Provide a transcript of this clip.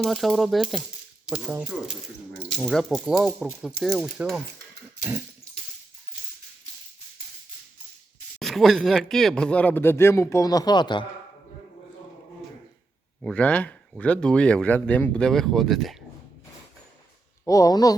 Почав робити. Почав. Вже поклав, прокрутив, все. Сквозняки, бо зараз буде диму повна хата. Уже дує, вже дим буде виходити. О, а воно.